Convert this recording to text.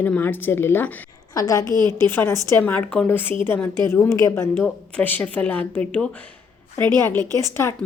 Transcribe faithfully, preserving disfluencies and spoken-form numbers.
ಏನು ಮಾಡಿಸಿರಲಿಲ್ಲ. ಹಾಗಾಗಿ ಟಿಫನ್ ಅಷ್ಟೇ ಮಾಡಿಕೊಂಡು ಸೀದಾ ಮತ್ತೆ ರೂಮ್ಗೆ ಬಂದು ಫ್ರೆಶ್ ಅಪ್ ಎಲ್ಲ ಆಗಿಬಿಟ್ಟು ರೆಡಿ ಆಗಲಿಕ್ಕೆ ಸ್ಟಾರ್ಟ್.